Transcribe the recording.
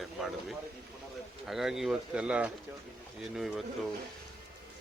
ಮಾಡಿದ್ವಿ. ಹಾಗಾಗಿ ಇವತ್ತೆಲ್ಲ ಏನು ಇವತ್ತು.